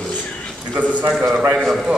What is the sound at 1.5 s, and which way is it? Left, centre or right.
Speech, centre.